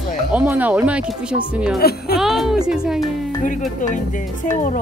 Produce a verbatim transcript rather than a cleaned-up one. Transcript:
어머나, 얼마나 기쁘셨으면. 아우, 세상에. 그리고 또 이제 세월호.